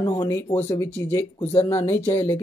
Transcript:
होनी, वो सभी चीज़ें गुजरना नहीं चाहिए। लेकिन।